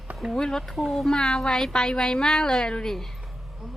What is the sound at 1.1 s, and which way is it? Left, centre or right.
Speech, centre.